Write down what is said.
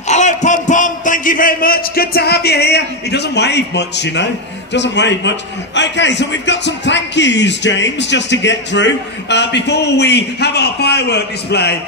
Hello, Pom Pom. Thank you very much. Good to have you here. He doesn't wave much, you know. Doesn't wave much. Okay, so we've got some thank yous, James, just to get through before we have our firework display.